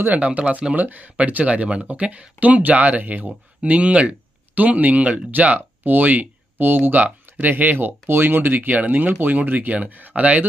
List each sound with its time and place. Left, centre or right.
0.1 s speech: right
0.8 s speech: right
3.6 s speech: right
5.5 s speech: right